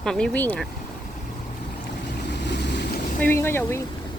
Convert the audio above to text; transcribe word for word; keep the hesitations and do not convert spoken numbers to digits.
มันไม่วิ่งอ่ะ ไม่วิ่งก็อย่าวิ่ง